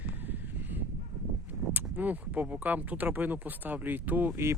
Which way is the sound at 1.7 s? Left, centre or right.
Centre.